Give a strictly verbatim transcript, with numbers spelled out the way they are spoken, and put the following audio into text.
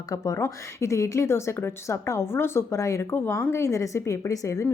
பார்க்க போகிறோம். இது இட்லி தோசை கூட வச்சு சாப்பிட்டா அவ்வளோ சூப்பராக இருக்கும். வாங்க இந்த ரெசிபி எப்படி செய்யுதுன்னு.